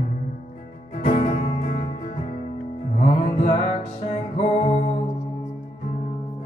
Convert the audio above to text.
On a black sinkhole.